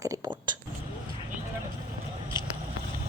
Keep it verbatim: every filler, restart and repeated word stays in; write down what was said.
Report.